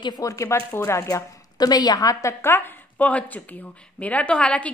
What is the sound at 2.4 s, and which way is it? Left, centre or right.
Speech, left.